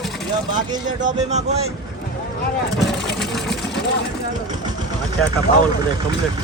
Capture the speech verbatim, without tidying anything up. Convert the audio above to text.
બાકી છે ટોપીમાં કોઈ? આખે આખા બાવલ બધા કમ્પ્લીટ.